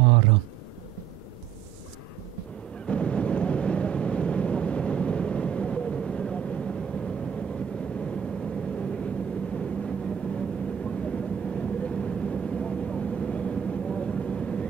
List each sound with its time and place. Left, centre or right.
2.9 s vehicle: left